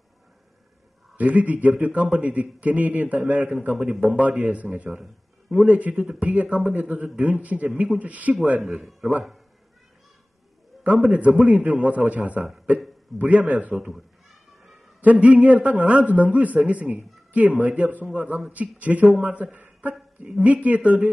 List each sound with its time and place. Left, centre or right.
1.1 s a man's voice: right
4.9 s a man's voice: centre
5.7 s a man's voice: right
8.6 s a man's voice: centre
10.8 s a man's voice: right
13.7 s a man's voice: centre
15.0 s a man's voice: right